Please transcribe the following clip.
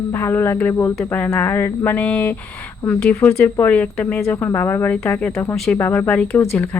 ভালো লাগলে বলতে পারে না। আর মানে ডিভোর্সের পরে একটা মেয়ে যখন বাবার বাড়ি থাকে তখন সেই বাবার বাড়িকেও জেলখানা।